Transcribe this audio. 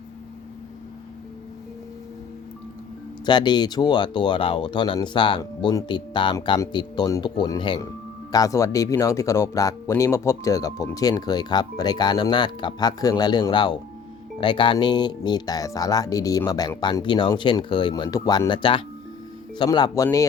จะดีชั่วตัวเราเท่านั้นสร้างบุญติดตามกรรมติดตนทุกหนแห่งกล่าวสวัสดีพี่น้องที่เคารพรัก วันนี้มาพบเจอกับผมเช่นเคยครับ รายการอำนาจกับพระเครื่องและเรื่องเล่า รายการนี้มีแต่สาระดีๆ มาแบ่งปันพี่น้องเช่นเคยเหมือนทุกวันนะจ๊ะ สำหรับวันนี้